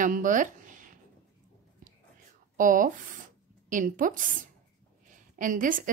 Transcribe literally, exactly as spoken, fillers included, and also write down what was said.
Number of inputs, and this